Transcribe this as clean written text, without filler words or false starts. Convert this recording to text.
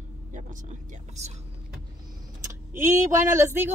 Ya pasó, ya pasó. Y bueno, les digo.